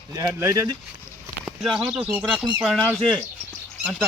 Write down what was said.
લે, લઈ જજે. જાહો તો છોકરા કોણ પરણાવશે અને.